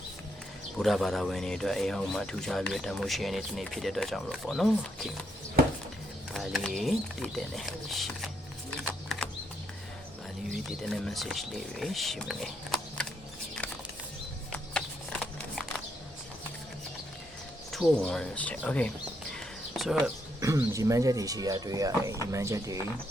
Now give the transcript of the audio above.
ဗုဒ္ဓဘာသာဝင်တွေအတွက်အရင်မှထူးခြားပြီးတန်ဖိုးရှိတဲ့နေ့တစ်နေ့ဖြစ်တဲ့အတွက်ကြောင့်လို့ပေါ့နော်။ Okay ဘာလေးတည်တဲ့နေရှိတယ်ဘာလေးတည်တဲ့ message လေးတွေရှိမလဲ။ Two Wands. Okay, ဆိုတော့ရည်မှန်းချက်တွေရှိရတွေ့ရတယ်ရည်မှန်းချက်တွေ။